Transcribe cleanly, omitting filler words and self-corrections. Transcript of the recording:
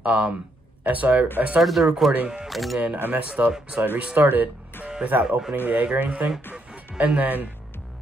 So I started the recording and then I messed up, so I restarted without opening the egg or anything. And then